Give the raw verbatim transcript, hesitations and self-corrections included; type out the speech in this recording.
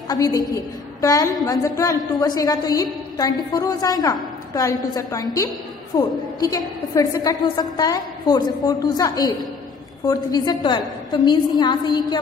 अब ये देखिए ट्वेल्व वन ज़ा ट्वेल्व, टू बचेगा तो ये ट्वेंटी फोर हो जाएगा, ट्वेल्व टू ज़ा ट्वेंटी फोर, ठीक है। तो फिर से कट हो सकता है फोर से, फोर टू ज़ा eight, four three ज़ा ट्वेल्व, तो मीन्स यहाँ से ये क्या।